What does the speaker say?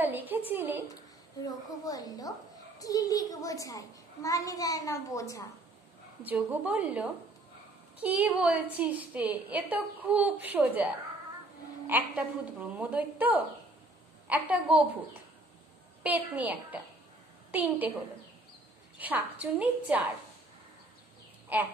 লিখেছিলি? রঘু বলল, কি লিখবো ছাই, মানে যায় না বোঝা। যোগু বলল, কি বলছিস রে, এ তো খুব সোজা। একটা ভূত ব্রহ্মদৈত্য, একটা গোভূত, পেতনি একটা, তিনটে হলো, শাকচুন্নি চার। এক।